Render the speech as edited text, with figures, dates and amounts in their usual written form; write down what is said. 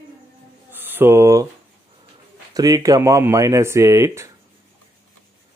So 3 comma minus 8.